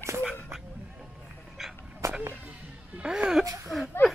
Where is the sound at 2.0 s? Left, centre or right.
Right.